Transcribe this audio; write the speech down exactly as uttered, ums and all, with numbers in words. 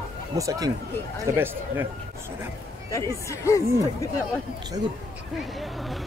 Musa King, King the best. Yeah. That is mm. So good, that one. So good.